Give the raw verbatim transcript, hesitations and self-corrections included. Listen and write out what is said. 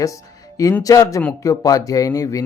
S incharge ಮುಖ್ಯೋಪಾಧ್ಯಾಯಿನಿ.